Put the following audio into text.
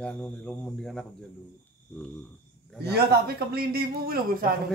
Anu lho mendingan aku njaluk. Iya, tapi kemlindimu kuwi lho wis anu.